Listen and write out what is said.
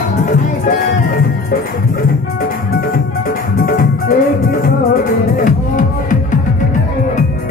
एक तो तेरे होठ।